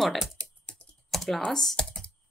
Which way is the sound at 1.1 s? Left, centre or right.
Centre.